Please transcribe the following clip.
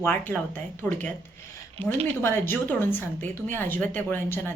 वाट लावताय थोडक्यात. म्हणून मी तुम्हाला जीव तोडून सांगते, तुम्ही अजिबात त्या गोळ्यांच्या नादी.